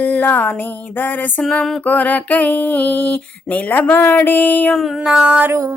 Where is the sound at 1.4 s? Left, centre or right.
Centre.